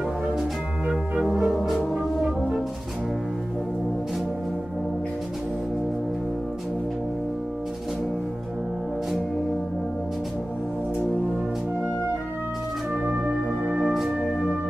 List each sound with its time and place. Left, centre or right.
0.8 s music: centre
13.0 s music: centre